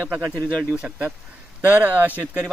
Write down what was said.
प्रकारचे रिझल्ट येऊ शकतात. तर शेतकरी.